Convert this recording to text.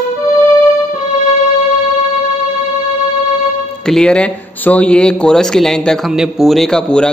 Clear है? सो ये coarse की लाइन तक हमने पूरे का पूरा